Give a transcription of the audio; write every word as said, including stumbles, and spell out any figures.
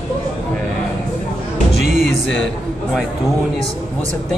É, Deezer, no iTunes. Você tem